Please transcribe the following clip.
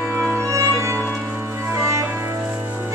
(no speech)